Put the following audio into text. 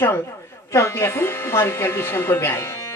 চল চল, তুই এখন ঘরে চল, বিশ্রাম করবে, আয়।